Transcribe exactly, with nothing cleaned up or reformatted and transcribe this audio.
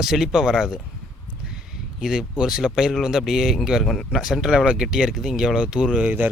செழிப்பாக வராது. இது ஒரு சில பயிர்கள் வந்து அப்படியே இங்கே இருக்கும். சென்டரில் எவ்வளோ கெட்டியாக இருக்குது, இங்கே எவ்வளோ தூர் இதாக.